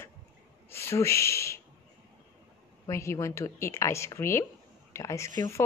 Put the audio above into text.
Swoosh. When he want to eat ice cream, the ice cream fall.